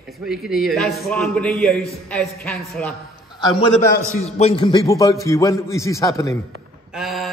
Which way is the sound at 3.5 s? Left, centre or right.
Centre.